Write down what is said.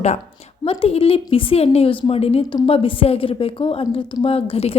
ಮತ್ತು ಇಲ್ಲಿ ಬಿಸಿ ಎಣ್ಣೆ ಯೂಸ್ ಮಾಡೀನಿ. ತುಂಬ ಬಿಸಿಯಾಗಿರಬೇಕು, ಅಂದರೆ ತುಂಬ ಗರಿ.